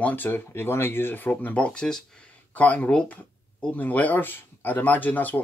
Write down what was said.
Want to. You're going to use it for opening boxes, cutting rope, opening letters. I'd imagine that's what